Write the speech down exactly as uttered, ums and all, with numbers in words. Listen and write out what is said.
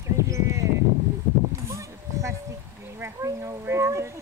Yeah. Plastic wrapping all round it.